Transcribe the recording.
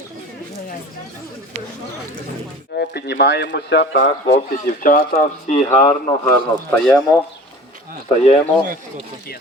Піднімаємося, так, хлопці, дівчата, всі гарно, гарно встаємо. Встаємо.